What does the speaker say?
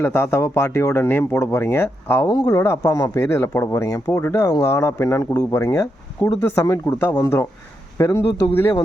இல்லை தாத்தாவோ பாட்டியோட நேம் போட போகிறீங்க. அவங்களோட அப்பா அம்மா பேர் இதில் போட போகிறீங்க. போட்டுட்டு அவங்க ஆனா பெண்ணான்னு கொடுக்க போகிறீங்க. கொடுத்து சப்மிட் கொடுத்தா வந்துடும். பெரம்பலூர் தொகுதியிலே.